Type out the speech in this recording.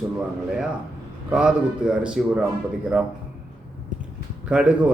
சொல்லுவாங்க இல்லையா, காது குத்து அரிசி ஒரு 50 கிராம், கடுகு.